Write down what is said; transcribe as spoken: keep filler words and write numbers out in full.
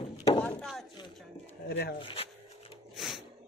अरे हाँ।